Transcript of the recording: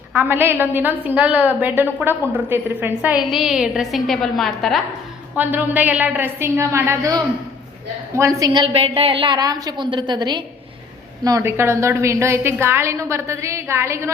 ಆಮೇಲೆ ಇಲ್ಲೊಂದು ಇನ್ನೊಂದು ಸಿಂಗಲ್ ಬೆಡ್ನು ಕೂಡ ಕುಂಡಿರ್ತೈತ್ರಿ ಫ್ರೆಂಡ್ಸ. ಇಲ್ಲಿ ಡ್ರೆಸ್ಸಿಂಗ್ ಟೇಬಲ್ ಮಾಡ್ತಾರ. ಒಂದು ರೂಮ್ದಾಗ ಎಲ್ಲ ಡ್ರೆಸ್ಸಿಂಗ್ ಮಾಡೋದು, ಒಂದು ಸಿಂಗಲ್ ಬೆಡ್ ಎಲ್ಲ ಆರಾಮ್ಸೆ ಕುಂದಿರ್ತದ್ರಿ. ನೋಡ್ರಿ, ಈ ಕಡೆ ಒಂದು ದೊಡ್ಡ ವಿಂಡೋ ಐತಿ, ಗಾಳಿನೂ ಬರ್ತದ್ರಿ, ಗಾಳಿಗೂ.